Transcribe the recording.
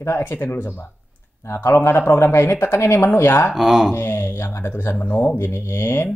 Kita exitin dulu coba. Nah, kalau nggak ada program kayak ini, tekan ini menu ya. Oh. Nih, yang ada tulisan menu, giniin.